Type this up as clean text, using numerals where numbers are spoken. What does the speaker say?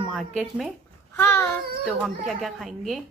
Market में। हाँ, तो हम क्या क्या खाएंगे?